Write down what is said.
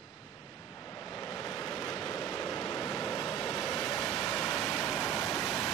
(no speech)